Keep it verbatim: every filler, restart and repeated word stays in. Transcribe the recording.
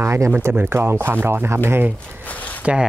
เนี่ยมันจะเหมือนกรองความร้อนนะครับ ไม่ให้ แจ้